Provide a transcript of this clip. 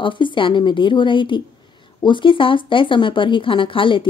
Office से आने में देर हो रही थी। उसकी सास तय समय पर ही खाना खा लेती।